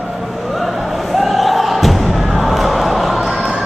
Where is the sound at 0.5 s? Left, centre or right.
Centre.